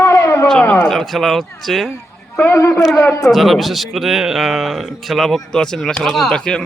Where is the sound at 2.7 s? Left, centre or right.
Centre.